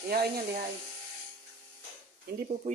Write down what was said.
Lihain niya, lihain. Hindi po pwede.